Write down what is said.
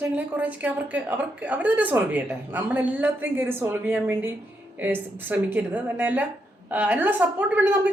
പ്രശ്നങ്ങളെ കുറേശ്ശെ അവർക്ക് അവർ തന്നെ സോൾവ് ചെയ്യട്ടെ. നമ്മളെല്ലാത്തിനും കയറി സോൾവ് ചെയ്യാൻ വേണ്ടി ശ്രമിക്കരുത്. തന്നെയല്ല, അതിനുള്ള സപ്പോർട്ട് വേണ്ടി നമുക്ക്.